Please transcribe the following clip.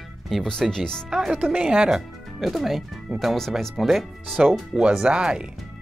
E você diz: "Ah, eu também era. Eu também." Então você vai responder: "So was I."